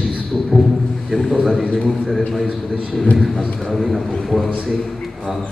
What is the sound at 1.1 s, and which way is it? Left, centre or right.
A man's voice, centre.